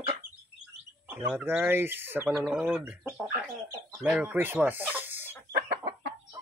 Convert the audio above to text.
Salamat guys sa panonood. Merry Christmas.